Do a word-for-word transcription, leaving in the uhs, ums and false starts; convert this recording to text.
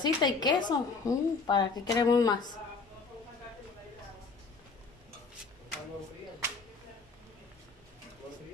Y queso. Mm, ¿para qué queremos más?